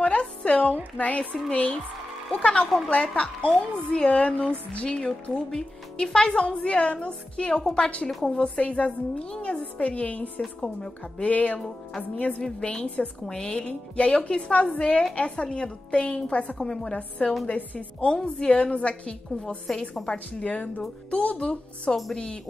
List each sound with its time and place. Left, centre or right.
0.0 s a sound: left
0.5 s a woman's voice: left
10.6 s a woman's voice: left
11.2 s a woman's voice: left
13.3 s a woman's voice: left
14.7 s a woman's voice: left
16.5 s speech: centre
18.0 s a woman's voice: left
19.7 s speech: centre
20.1 s a woman's voice: left